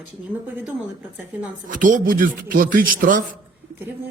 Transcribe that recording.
Ми повідомили про це фінансове Хто буде платити штраф? Керівник.